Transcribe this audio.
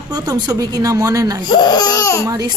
প্রথম ছবি কিনা মনে নাই, তবে এটা তোমার।